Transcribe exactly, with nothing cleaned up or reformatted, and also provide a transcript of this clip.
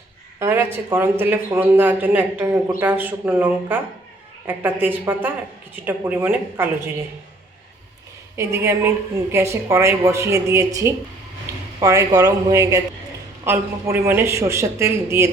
আর আছে গরম তেলে ফোড়ন দেওয়ার জন্য একটা গোটা শুকনো লঙ্কা, একটা তেজপাতা, কিছুটা পরিমাণে কালো জিরে। এদিকে আমি গ্যাসে কড়াই বসিয়ে দিয়েছি, কড়াই গরম হয়ে গেছে। অল্প পরিমাণে সর্ষের তেল দিয়ে।